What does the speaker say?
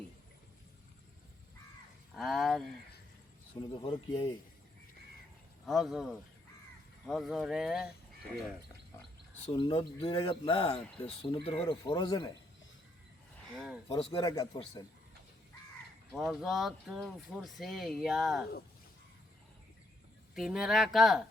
আর সুন্নতের পরে কি হয়? হজর, হজরে। সুন্নত দুই রাকাত না, তো সুন্নতের পরে ফরজ এনে? হ্যাঁ। ফরজ কয় রাকাত পড়ছেন? ফজর ফুরছে ইয়া 3 রাকাত।